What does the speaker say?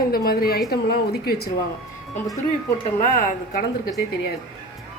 இந்த மாதிரி ஐட்டம்லாம் ஒதுக்கி வச்சுருவாங்க. நம்ம துருவி போட்டோம்னா அது கலந்துருக்கிறதே தெரியாது.